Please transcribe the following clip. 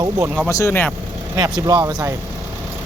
อุบลเขามาซื้อแหนบ10 ล้อไปใส่